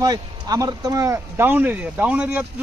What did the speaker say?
ভাই, আমাৰ তাৰমানে ডাউন এৰিয়াত।